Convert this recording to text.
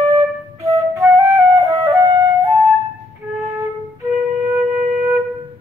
(no speech)